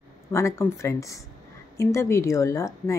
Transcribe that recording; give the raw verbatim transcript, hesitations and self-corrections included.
வணக்கம் ஃப்ரெண்ட்ஸ், இந்த வீடியோவில் நான்.